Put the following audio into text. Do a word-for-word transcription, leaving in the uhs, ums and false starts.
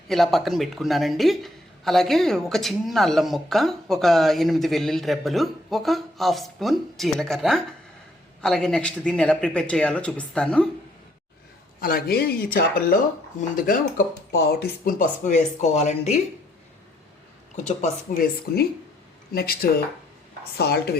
ఇలా పక్కన పెట్టుకున్నానండి. అలాగే ఒక చిన్న అల్లం ముక్క, ఒక ఎనిమిది వెల్లుల్లి రెబ్బలు, ఒక హాఫ్ స్పూన్ జీలకర్ర. అలాగే నెక్స్ట్ దీన్ని ఎలా ప్రిపేర్ చేయాలో చూపిస్తాను. అలాగే ఈ చేపల్లో ముందుగా ఒక పావు టీ స్పూన్ పసుపు వేసుకోవాలండి. కొంచెం పసుపు వేసుకుని నెక్స్ట్ సాల్ట్.